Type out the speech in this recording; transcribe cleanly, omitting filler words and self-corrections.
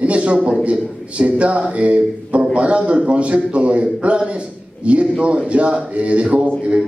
En eso porque se está propagando el concepto de planes y esto ya dejó.